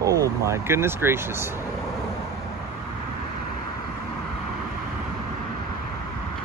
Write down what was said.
Oh my goodness gracious.